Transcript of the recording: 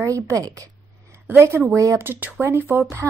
Very big. They can weigh up to 24 pounds.